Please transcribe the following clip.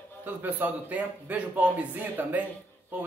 Todo o pessoal do tempo. Beijo pro Almizinho também. Povo.